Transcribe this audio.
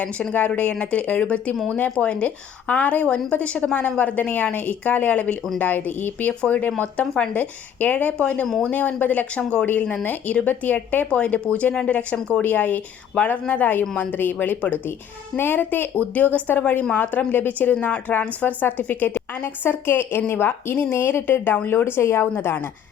പെൻഷൻകാരുടെ എണ്ണത്തിൽ 73.69% വർധനയാണ് ഇക്കാലയളവിൽ ഉണ്ടായത്. ഇപിഎഫ്ഒയുടെ മൊത്തം ഫണ്ട് 7.39 ലക്ഷം കോടിയിൽ നിന്ന് 28.02 ലക്ഷം കോടിയായി വളർന്നതായും മന്ത്രി വെളിപ്പെടുത്തി. നേരത്തെ ഉദ്യോഗസ്ഥർ വഴി മാത്രം ലഭിച്ചിരുന്ന transfer certificate, annexure K എന്നിവ ഇനി നേരിട്ട് ഡൗൺലോഡ് ചെയ്യാവുന്നതാണ്.